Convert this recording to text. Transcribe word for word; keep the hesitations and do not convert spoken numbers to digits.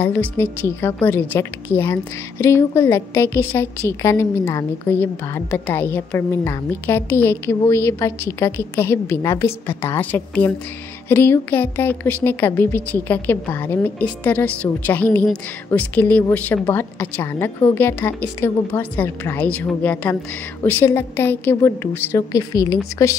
कल उसने चीका को रिजेक्ट किया है। रियू को लगता है कि शायद चीका ने मिनामी को ये बात बताई है, पर मिनामी कहती है कि वो ये बात चीका के कहे बिना भी बता सकती है। रियू कहता है कि उसने कभी भी चीका के बारे में इस तरह सोचा ही नहीं, उसके लिए वो सब बहुत अचानक हो गया था, इसलिए वो बहुत सरप्राइज हो गया था। उसे लगता है कि वो दूसरों के फीलिंग्स को।